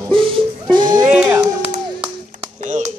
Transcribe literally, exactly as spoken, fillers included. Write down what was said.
Yeah. Hell yeah.